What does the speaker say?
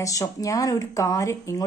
ഞാനൊരു കാര്യം നിങ്ങൾ.